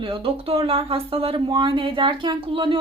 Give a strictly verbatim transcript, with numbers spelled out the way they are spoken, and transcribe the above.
Doktorlar hastaları muayene ederken kullanıyorlar.